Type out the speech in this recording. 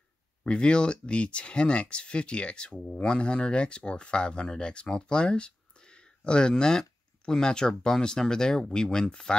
Reveal the 10x, 50x, 100x, or 500x multipliers. Other than that, if we match our bonus number there, we win